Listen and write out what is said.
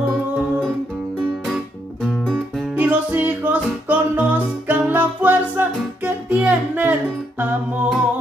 Y los hijos conozcan la fuerza que tiene el amor.